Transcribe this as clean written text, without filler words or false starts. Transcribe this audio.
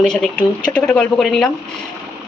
সাথে একটু ছোট্টখাটো গল্প করে নিলাম।